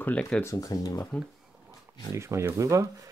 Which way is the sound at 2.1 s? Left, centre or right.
Right.